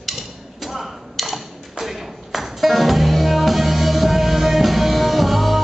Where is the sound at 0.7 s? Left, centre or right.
Centre.